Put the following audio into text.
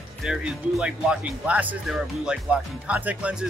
There is blue light blocking glasses. There are blue light blocking contact lenses.